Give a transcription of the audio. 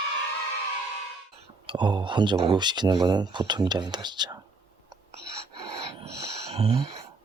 혼자 목욕시키는 거는 보통 일이 아니다, 진짜. 응?